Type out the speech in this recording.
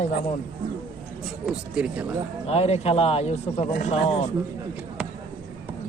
মামুন। অস্থির খেলা। বাইরে খেলা ইউসুফ এবং শাওন।